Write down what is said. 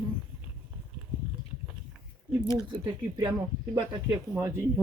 І булки такі прямо, хіба такі, як у магазині.